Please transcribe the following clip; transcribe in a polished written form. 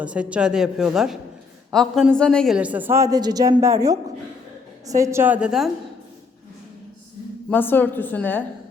Seccade yapıyorlar. Aklınıza ne gelirse, sadece cember yok. Seccadeden masa örtüsüne.